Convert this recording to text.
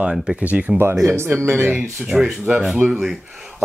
Because you can bind against... In many situations, absolutely.